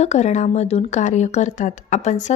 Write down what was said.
अंतःकरणामधून कार्य करतात. आपण.